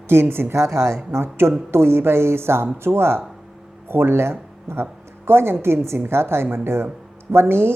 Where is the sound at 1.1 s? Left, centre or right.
Right.